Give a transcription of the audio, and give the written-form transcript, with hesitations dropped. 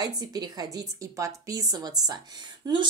Переходить и подписываться. Ну